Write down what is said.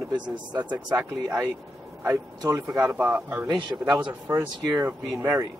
The business. That's exactly, I totally forgot about our relationship, and that was our first year of being married.